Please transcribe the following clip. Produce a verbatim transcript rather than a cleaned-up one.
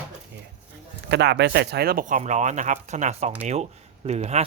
กระดาษใบเสร็จใช้ระบบความร้อนนะครับ ขนาด สอง นิ้ว หรือ